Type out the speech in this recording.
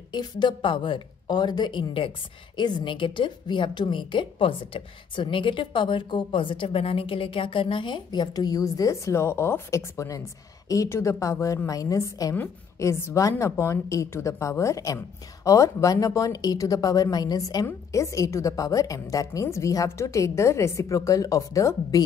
If the power or the index is negative, we have to make it positive. So negative power को positive बनाने के लिए क्या करना है? We have to use this law of exponents. A to the power minus m is 1 upon a to the power m, or 1 upon a to the power minus m is a to the power m. That means we have to take the reciprocal of the base.